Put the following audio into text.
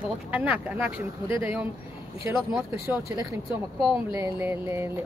קברות ענק, ענק, שמתמודד היום עם שאלות מאוד קשות של איך למצוא מקום.